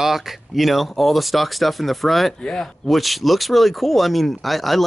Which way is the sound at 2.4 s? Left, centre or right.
Left.